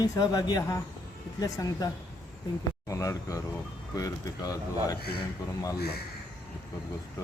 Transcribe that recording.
सहभागी आहा इतलेंच सांगता. Thank you. Konadkar हो पयर तेका जो एक्सिडेंट करून मारलो, दुख्खद गोश्ट.